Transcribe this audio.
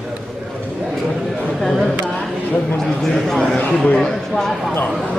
Quibe.